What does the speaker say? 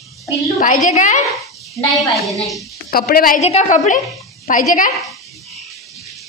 पिल्लू. पाहिजे काय? नाही पाहिजे, नाही. कपडे पाहिजे का? कपडे पाहिजे काय?